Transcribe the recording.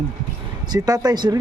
Si Tatay Cyril.